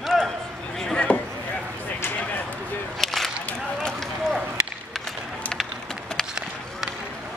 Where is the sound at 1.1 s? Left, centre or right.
Centre.